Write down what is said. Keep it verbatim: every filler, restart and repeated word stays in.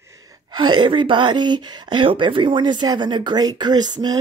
Hi, everybody. I hope everyone is having a great Christmas.